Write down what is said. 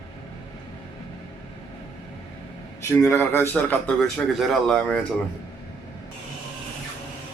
Şimdilik arkadaşlar katta görüşmek üzere. Allah'a emanet olun.